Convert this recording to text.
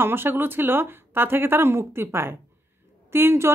সমস্যাগুলো ছিল তা থেকে তারা মুক্তি পায়। তিনজন।